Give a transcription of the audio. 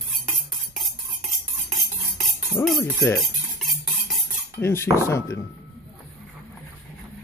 Oh, look at that. Isn't she something?